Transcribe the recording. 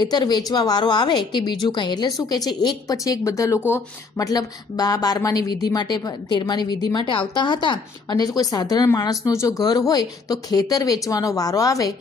ખેતર વેચવા વારો આવે કે બીજું કંઈ. એટલે શું કહે છે, એક પછી એક બધા લોકો મતલબ 12માની વિધિ માટે, 13માની વિધિ માટે આવતા હતા અને કોઈ સાધારણ માણસનું જો ઘર હોય તો ખેતર વેચવાનો વારો આવે.